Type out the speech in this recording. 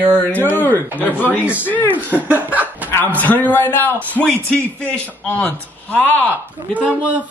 Or anything? Dude, they're fucking fish. I'm telling you right now, sweet tea fish on top. Get that motherfucker.